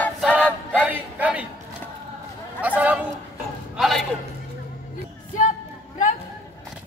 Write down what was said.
Salam dari kami. Assalamualaikum. Siap, gerak.